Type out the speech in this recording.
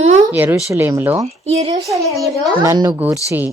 యెరూషలేములో యెరూషలేములో నన్ను గూర్చి.